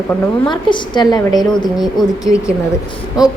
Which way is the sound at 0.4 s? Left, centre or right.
Centre.